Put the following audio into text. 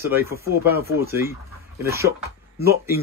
Today for £4.40 in a shop not in.